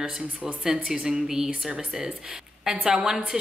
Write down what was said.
Nursing school since using the services. And so I wanted to